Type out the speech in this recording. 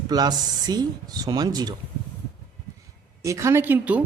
Plus C সমান 0। এখানে কিন্তু।